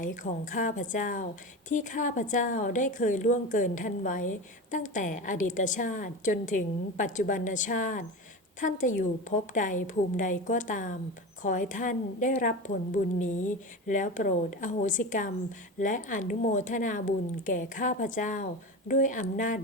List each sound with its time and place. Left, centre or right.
0.0 s a woman's voice: left